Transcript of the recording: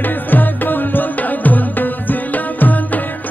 سره ګلونه ګلدوزي لمنې.